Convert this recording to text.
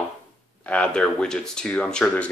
add their widgets to. I'm sure there's